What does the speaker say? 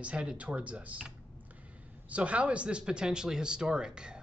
Is headed towards us. So how is this potentially historic?